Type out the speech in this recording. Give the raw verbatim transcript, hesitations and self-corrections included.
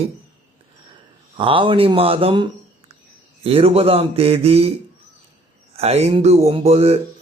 ஆவணி மாதம் இருபதாம் தேதி ஐந்து ஒம்பது.